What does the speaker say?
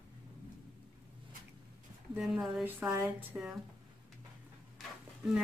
Then the other side too.